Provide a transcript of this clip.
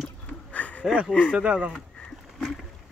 Usse de.